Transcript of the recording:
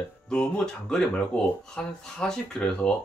너무 장거리 말고 한 40km에서